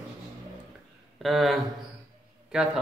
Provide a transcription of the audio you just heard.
क्या था?